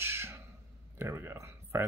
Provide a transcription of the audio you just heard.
There we go. Fire.